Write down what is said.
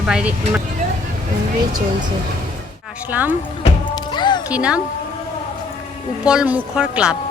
বাইরে এভাবেই চলছে। আসলাম, কি নাম? উপল মুখর ক্লাব।